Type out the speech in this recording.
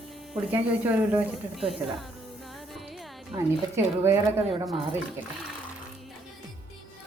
കുടിക്കാൻ ചോദിച്ചു വരുമല്ലോ വെച്ചിട്ട് എടുത്ത് വെച്ചതാണ്. ഇനിയിപ്പോൾ ചെറുപയറൊക്കെ ഇവിടെ മാറിയിരിക്കട്ടെ.